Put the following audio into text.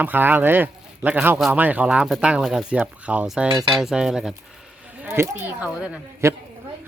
ามขาเลย แล้วก็เฮาก็เอาไม้ข้าวหลามไปตั้ง แล้วก็เสียบเข้าใส่ ใส่ ใส่ แล้วก็ อันนั้นตีเขาตัวน่ะ เฮ็ด